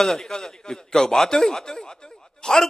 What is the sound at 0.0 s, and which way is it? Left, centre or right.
A man's voice, centre.